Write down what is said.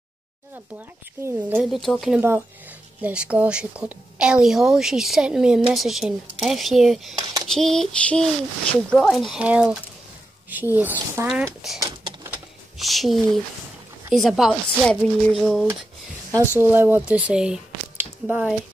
A black screen. I'm going to be talking about this girl. She's called Ellie Hall. She sent me a message in F you. She should rot in hell. She is fat. She is about 7 years old. That's all I want to say. Bye.